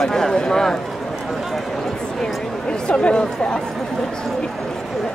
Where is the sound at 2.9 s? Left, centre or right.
Centre.